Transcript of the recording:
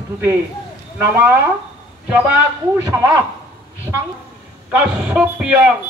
নমা জবাকুসম কাশ্যপিয়ং।